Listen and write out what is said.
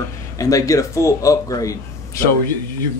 and they get a full upgrade. So you